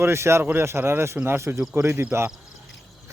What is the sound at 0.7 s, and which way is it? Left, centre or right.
Speech, right.